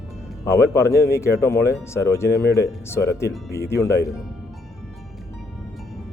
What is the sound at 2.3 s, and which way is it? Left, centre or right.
Speech, left.